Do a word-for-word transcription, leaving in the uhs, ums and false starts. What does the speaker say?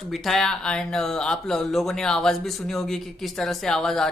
बिठाया एंड आप लोगों ने आवाज़ भी सुनी होगी कि किस तरह से आवाज़ आ।